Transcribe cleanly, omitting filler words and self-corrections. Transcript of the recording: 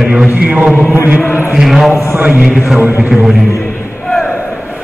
Васильева выходит в финал своей весовой категории.